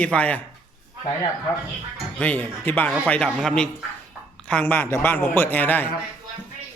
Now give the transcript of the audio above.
ไฟอ่ะ ไฟดับครับ นี่ที่บ้านเขาไฟดับนะครับนี่ข้างบ้านแต่บ้านผมเปิดแอร์ได้ ครับ